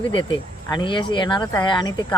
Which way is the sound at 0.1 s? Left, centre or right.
Centre.